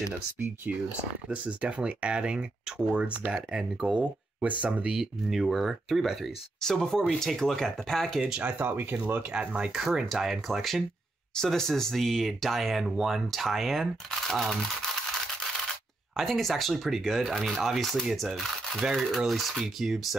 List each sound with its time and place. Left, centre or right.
1.3 s speech: right
4.8 s speech: centre
6.6 s speech: centre
8.4 s speech: right
9.3 s speech: centre
10.1 s speech: centre
11.3 s speech: centre
16.2 s speech: centre